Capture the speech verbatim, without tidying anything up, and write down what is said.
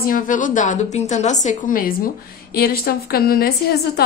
Aveludado, pintando a seco mesmo. E eles estão ficando nesse resultado.